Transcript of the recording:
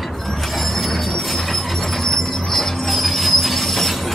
(no speech)